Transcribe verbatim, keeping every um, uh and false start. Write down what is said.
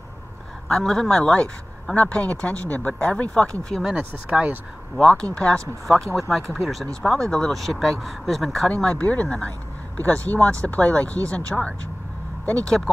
I'm living my life. I'm not paying attention to him, but every fucking few minutes, this guy is walking past me, fucking with my computers, and he's probably the little shitbag who's been cutting my beard in the night because he wants to play like he's in charge. Then he kept going.